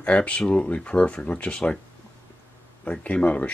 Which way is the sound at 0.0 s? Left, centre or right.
Left.